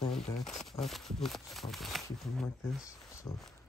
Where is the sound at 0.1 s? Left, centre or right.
Centre.